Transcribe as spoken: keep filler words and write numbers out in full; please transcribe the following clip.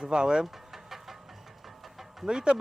Wałem. No i te